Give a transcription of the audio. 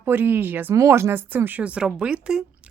Запоріжжя. Можна з цим щось зробити.